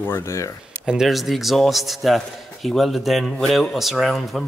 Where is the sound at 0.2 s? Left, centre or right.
Left.